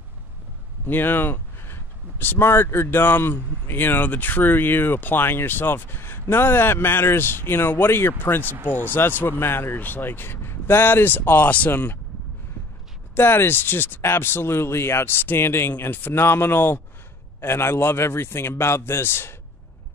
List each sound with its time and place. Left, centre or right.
0.8 s speech: left
13.1 s a man's voice: left